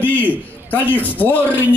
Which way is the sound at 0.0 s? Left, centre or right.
Left.